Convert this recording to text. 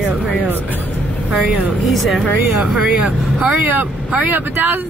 Hurry up, hurry up, hurry up. He said, hurry up, hurry up, hurry up, hurry up. 1,000.